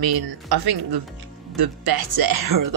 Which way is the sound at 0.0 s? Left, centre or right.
Right.